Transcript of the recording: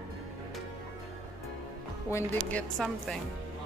When they get something.